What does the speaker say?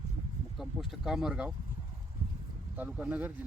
मुक्काम पोस्ट कामरगाव, तालुका नगर, जिल्हा.